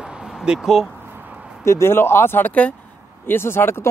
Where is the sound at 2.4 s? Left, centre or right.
Left.